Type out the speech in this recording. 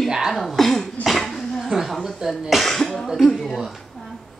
Cả không à? Không có tên, không có tên chùa.